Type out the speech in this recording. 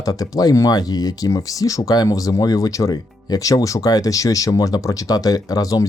Та тепла і магії, які ми всі шукаємо в зимові вечори. Якщо ви шукаєте щось, що можна прочитати разом.